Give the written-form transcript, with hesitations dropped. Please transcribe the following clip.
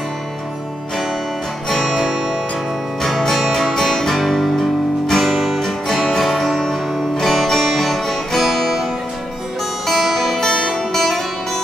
(no speech)